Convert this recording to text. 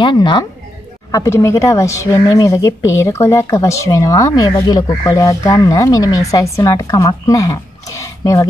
යන්නම්. අපිට මේකට අවශ්‍ය වෙන්නේ මේ වගේ පේර කොලයක් අවශ්‍ය වෙනවා. මේ වගේ ලොකු කොලයක් ගන්න. මෙන්න මේ සයිස් වුණාට කමක් නැහැ. මේ වගේ.